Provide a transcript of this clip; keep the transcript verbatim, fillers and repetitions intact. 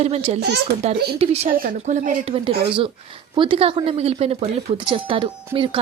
చర్యలు తీసుకుంటారు. ఇంటి విషయాలకు అనుకూలమైనటువంటి రోజు. పూర్తి కాకుండా మిగిలిపోయిన పనులు పూర్తి చేస్తారు. మీరు.